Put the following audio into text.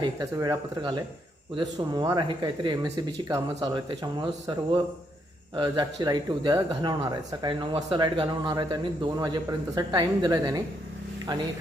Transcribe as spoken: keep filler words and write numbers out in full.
आहे त्याचं वेळापत्रक आलं आहे. उद्या सोमवार आहे, काहीतरी M S C बीची कामं चालू आहेत, त्याच्यामुळं सर्व अ, जागची लाईट उद्या घालवणार आहे. सकाळी नऊ वाजता लाईट घालवणार आहे त्यांनी, दोन वाजेपर्यंतचा टाईम दिला आहे त्यांनी. आणि.